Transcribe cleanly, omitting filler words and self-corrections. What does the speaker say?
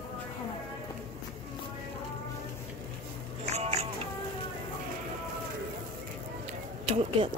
Don't get